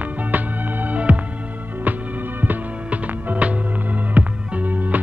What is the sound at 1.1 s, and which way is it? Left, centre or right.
Music, right.